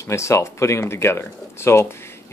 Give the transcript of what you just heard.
Myself, putting them together. So.